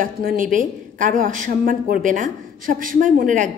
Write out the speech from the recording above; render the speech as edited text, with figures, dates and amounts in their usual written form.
যত্ন নিবে, কারো অসম্মান করবে না, সবসময় মনে রাখবে।